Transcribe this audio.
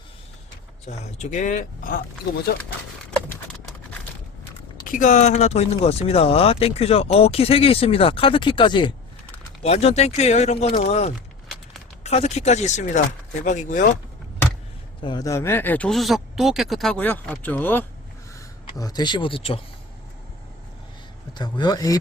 자, 이쪽에, 아, 이거 뭐죠? 키가 하나 더 있는 것 같습니다. Thank you죠. 키 3개 있습니다. 카드키까지. 완전 thank you예요. 이런 거는 카드키까지 있습니다. 대박이고요. 자, 그 다음에 예, 조수석도 깨끗하고요. 앞쪽 대시보드 쪽 깨끗하고요.